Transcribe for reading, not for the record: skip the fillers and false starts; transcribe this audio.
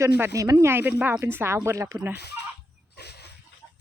จนบัดนี้มันใหญ่เป็นบ่าวเป็นสาวเบิดละพุ่นนะ